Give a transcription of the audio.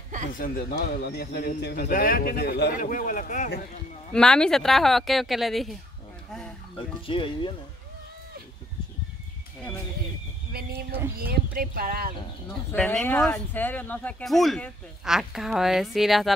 Encendedor, no, la niña Celia tiene un encendedor. Ya tiene que ponerle huevo a la caja. Mami se trajo aquello que le dije. El cuchillo ahí viene. ¿Qué me dijiste? Venimos bien preparados. No sé, venimos en serio, no sé qué full. Me dijiste. Acabo de decir hasta